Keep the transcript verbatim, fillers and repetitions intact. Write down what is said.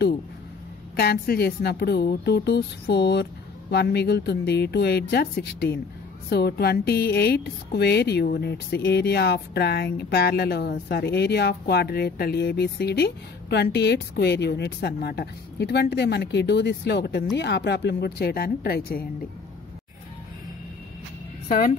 Two cancel చేసినప్పుడు two two four one మిగులుతుంది two eight jar sixteen. So twenty eight square units area of triangle parallel sorry area of quadrilateral A B C D twenty eight square units అనమాట. ఇటువంటిదే మనకి do దిస్లో ఒకటి ఉంది, ఆ problem కూడా చేయడానికి try చేయండి. Seven.